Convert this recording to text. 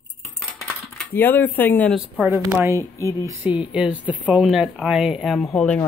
The other thing that is part of my EDC is the phone that I am holding.